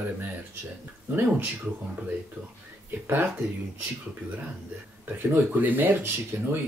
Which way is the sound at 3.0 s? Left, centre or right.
Right.